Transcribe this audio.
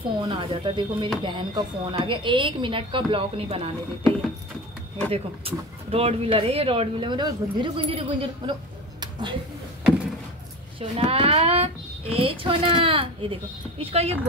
Phone आ जाता है। देखो मेरी बहन का फोन आ गया, 1 मिनट का ब्लॉक नहीं बनाने देते ये। देखो रोड व्हीलर है, ये रोड व्हीलर, मतलब गुंजर गुंजर गुंजर, मतलब सोना ए छोना, ये देखो इसका ये।